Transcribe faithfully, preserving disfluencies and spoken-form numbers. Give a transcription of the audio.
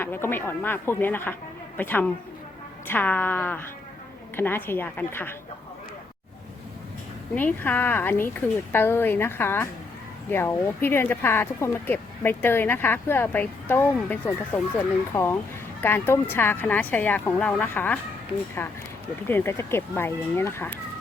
แล้วก็ไม่อ่อนมากพวกนี้นะคะ ไปทำ ชา คะน้าชายากันค่ะ นี่ค่ะ อันนี้คือเตยนะคะ เดี๋ยวพี่เดือนจะพาทุกคนมาเก็บใบเตยนะคะ เพื่อเอาไปต้มเป็นส่วนผสมส่วนหนึ่งของการต้มชาคะน้าชายาของเรานะคะนี่ค่ะ เดี๋ยวพี่เดือนก็จะเก็บใบอย่างเงี้ยนะคะ